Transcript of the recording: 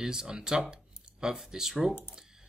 is on top of this row.